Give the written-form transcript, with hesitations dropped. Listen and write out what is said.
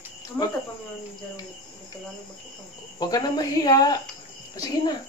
Amo ta pa mo dyan Tagalog ba ko? Huwag ka na mahiya. Sige na.